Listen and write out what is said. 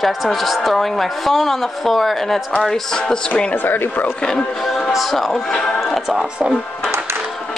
Jackson was just throwing my phone on the floor, and the screen is already broken. So that's awesome.